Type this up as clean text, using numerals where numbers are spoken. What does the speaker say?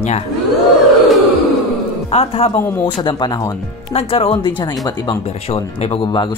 Niya. At habang umuusad ang panahon, nagkaroon din siya ng iba't ibang bersyon. May pagbabago.